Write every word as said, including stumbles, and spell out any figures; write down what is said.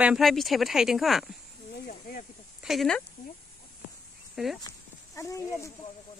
ओमफ्राय फिथाइबो थाइदों खोमा, थाइदों ना? आरो।